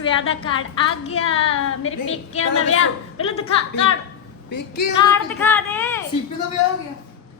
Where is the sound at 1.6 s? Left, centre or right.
Left.